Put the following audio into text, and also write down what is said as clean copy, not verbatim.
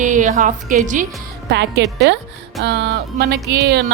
Half KG packet. మనకి.